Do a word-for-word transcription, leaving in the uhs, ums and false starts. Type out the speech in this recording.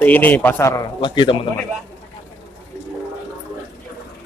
Ini pasar Legi, teman-teman.